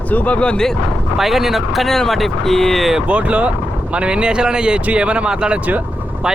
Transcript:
సూపర్గా ఉంది. పైగా నేను ఒక్కనే అనమాట ఈ బోట్లో. మనం ఎన్ని వేషాలైనా చేయొచ్చు, ఏమైనా మాట్లాడచ్చు.